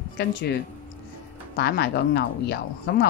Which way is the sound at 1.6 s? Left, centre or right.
Left.